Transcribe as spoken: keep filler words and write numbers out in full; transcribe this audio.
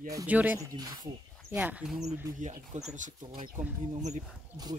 During- Regime before. Yeah. He normally do here agricultural sector, like come he normally grow.